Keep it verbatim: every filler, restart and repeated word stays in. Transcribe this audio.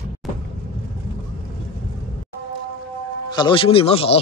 Hello，兄弟们好。